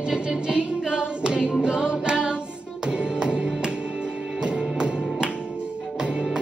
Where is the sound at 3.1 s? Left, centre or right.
Right.